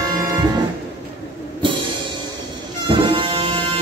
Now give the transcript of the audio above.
(no speech)